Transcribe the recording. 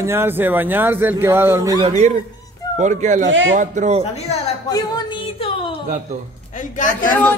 Bañarse, bañarse, el que va a dormir, dormir, porque a las 4. Salida a las 4. ¡Qué bonito! Gato. El gato.